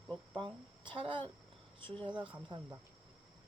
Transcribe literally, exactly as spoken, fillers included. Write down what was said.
먹방 찾아주셔서 감사합니다.